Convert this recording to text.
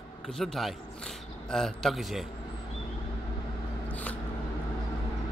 Gesundheit. Danke sehr.